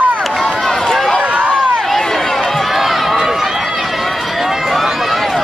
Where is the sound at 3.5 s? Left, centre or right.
Centre.